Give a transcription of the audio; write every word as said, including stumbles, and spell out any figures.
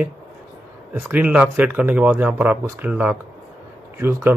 Screen lock set करने के बाद यहाँ पर आपको screen lock choose करना।